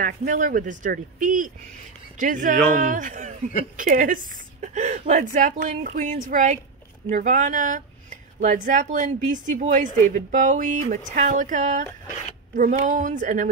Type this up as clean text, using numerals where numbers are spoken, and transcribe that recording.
Mac Miller with his dirty feet, GZA, Kiss, Led Zeppelin, Queensryche, Nirvana, Led Zeppelin, Beastie Boys, David Bowie, Metallica, Ramones, and then